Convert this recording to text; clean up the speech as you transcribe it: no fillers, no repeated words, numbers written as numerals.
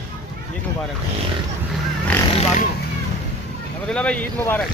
ईद मुबारक। बाबू अहमदुल्लाह भाई, ईद मुबारक।